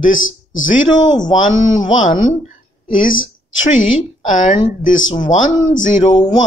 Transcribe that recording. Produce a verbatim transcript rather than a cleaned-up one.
This zero one one is three and this one zero one.